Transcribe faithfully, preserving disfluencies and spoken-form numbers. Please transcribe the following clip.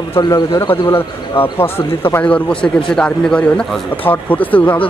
चलिरहेको थियो होइन, कति बेला फर्स्ट लिड तपाईँले गर्नुभयो, सेकेन्ड सेट आर्मीले गर्यो होइन, थर्ड फोर्थ यस्तै हुँदा हुँदै।